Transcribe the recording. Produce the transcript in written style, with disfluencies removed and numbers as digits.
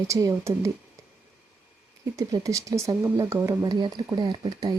చేయి అవుతుంది. కీర్తి ప్రతిష్టలు, సంఘంలో గౌరవ మర్యాదలు కూడా ఏర్పడతాయి.